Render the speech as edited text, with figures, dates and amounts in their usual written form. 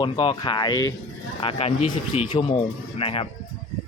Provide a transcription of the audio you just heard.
นก็ขาย กัน 24 ชั่วโมงนะครับ